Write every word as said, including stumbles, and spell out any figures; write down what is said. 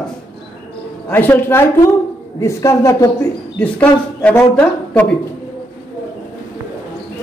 I shall try to discuss the topic, discuss about the topic.